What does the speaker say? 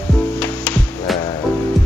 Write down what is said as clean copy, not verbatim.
Nah.